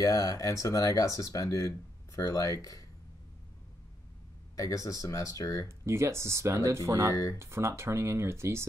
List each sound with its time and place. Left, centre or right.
0.0 s speech: left
4.6 s speech: left
5.7 s speech: right